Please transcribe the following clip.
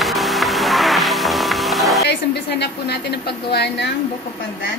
Guys, umpisahan na po natin ang paggawa ng buko pandan.